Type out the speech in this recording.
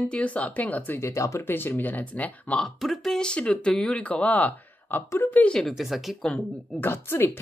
っていうさ、ペンがついてて、Apple Pencil みたいなやつね。まあ、Apple Pencil というよりかは、Apple Pencil ってさ、結構もう、がっつり。